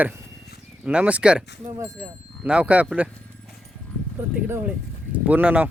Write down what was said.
नमस्कार. नमस्कार. नाव काय आपलं? प्रतीक ढवळे. पूर्ण नाव?